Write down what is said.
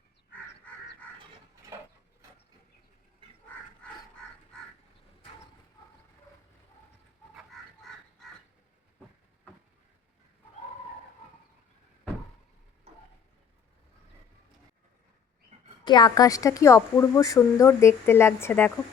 কি আকাশটা কি অপূর্ব সুন্দর দেখতে লাগছে দেখো।